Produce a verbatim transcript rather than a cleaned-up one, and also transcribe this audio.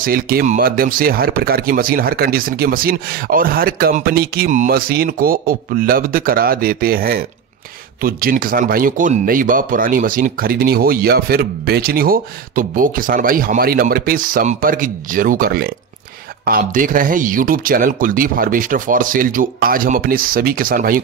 Cell के माध्यम से हर प्रकार की मशीन, हर कंडीशन की मशीन और हर कंपनी की मशीन को उपलब्ध करा देते हैं। तो जिन किसान भाइयों को नई व पुरानी मशीन खरीदनी हो या फिर बेचनी हो तो वो किसान भाई हमारी नंबर पे संपर्क जरूर कर लें। आप देख रहे हैं YouTube channel Kuldeep harvester for sale, जो आज हम अपने सभी किसान भाइयों।